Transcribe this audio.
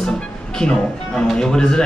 機能、汚れづらい。